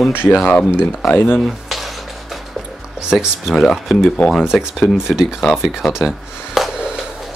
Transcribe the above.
Und wir haben den einen 6 bzw. 8 Pin, wir brauchen einen 6 Pin für die Grafikkarte.